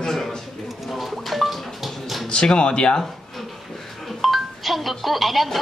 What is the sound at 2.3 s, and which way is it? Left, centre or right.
Speech, left.